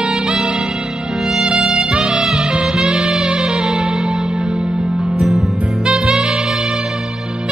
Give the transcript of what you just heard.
(no speech)